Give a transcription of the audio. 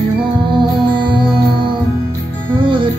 Through the